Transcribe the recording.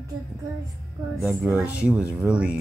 That girl, she was really,